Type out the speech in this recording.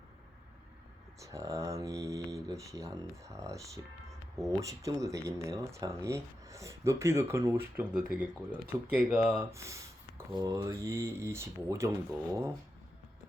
장이 이것이 한 40, 50 정도 되겠네요. 장이 높이가 근 50 정도 되겠고요. 두께가 거의 25 정도.